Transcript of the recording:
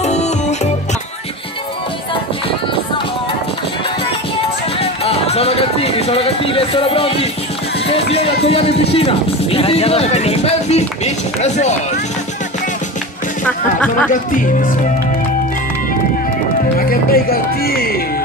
Ah, sono cattivi e sono pronti. Signori, signori, accogliamo in piscina il Bikini Club del Menfi Beach Resort. Ah, sono cattivi, sono. Ma che bei cattivi!